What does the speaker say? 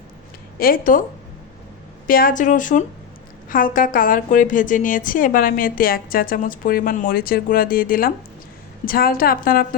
এই তো পেঁয়াজ রসুন হালকা কালার করে ভেজে নিয়েছি। এবার আমি এতে 1 চা চামচ পরিমাণ মরিচের গুঁড়া দিয়ে দিলাম। ঝালটা আপনারা।